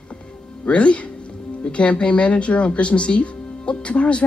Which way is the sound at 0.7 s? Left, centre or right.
Left.